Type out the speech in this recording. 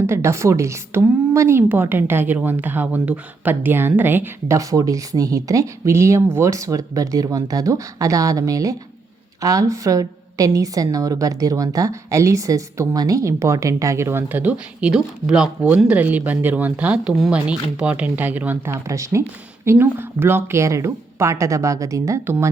ಡಫೋಡಿಲ್ಸ್ ತುಂಬಾ ಇಂಪಾರ್ಟೆಂಟ್ ಆಗಿರುವಂತಹ ಒಂದು ಪದ್ಯ ಅಂದರೆ ಡಫೋಡಿಲ್ಸ್ ಸ್ನೇಹಿತರೆ, ವಿಲಿಯಂ ವರ್ಡ್ಸ್ವರ್ತ್ ಬರೆದಿರುವಂಥದ್ದು. ಅದಾದ ಮೇಲೆ ಆಲ್ಫ್ರೆಡ್ ಟೆನ್ನಿಸನ್ ಅವರು ಬರೆದಿರುವಂಥ ಅಲಿಸಸ್ ತುಂಬಾ ಇಂಪಾರ್ಟೆಂಟ್ ಆಗಿರುವಂಥದ್ದು. ಇದು ಬ್ಲಾಕ್ 1ರಲ್ಲಿ ಬಂದಿರುವಂತಹ ತುಂಬಾ ಇಂಪಾರ್ಟೆಂಟ್ ಆಗಿರುವಂತಹ ಪ್ರಶ್ನೆ. ಇನ್ನು ಬ್ಲಾಕ್ 2 ಪಾಠದ ಭಾಗದಿಂದ ತುಂಬಾ.